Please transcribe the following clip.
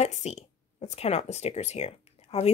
Let's see. Let's count out the stickers here. Obviously,